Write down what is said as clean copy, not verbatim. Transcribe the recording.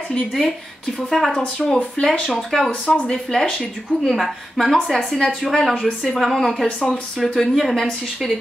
L'idée qu'il faut faire attention aux flèches, en tout cas au sens des flèches, et du coup bon bah maintenant c'est assez naturel, hein, je sais vraiment dans quel sens le tenir, et même si je fais des